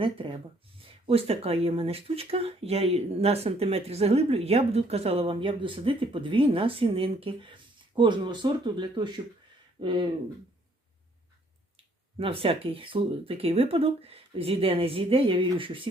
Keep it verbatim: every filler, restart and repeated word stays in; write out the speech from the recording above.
Не треба. Ось така є в мене штучка. Я її на сантиметр заглиблю. Я буду, казала вам, я буду садити по дві насінинки кожного сорту для того, щоб е, на всякий такий випадок, зійде, не зійде, я вірю, що всі.